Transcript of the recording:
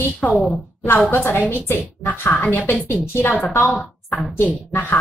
โครงเราก็จะได้ไม่เจ็บนะคะ อันนี้เป็นสิ่งที่เราจะต้องสังเกตนะคะ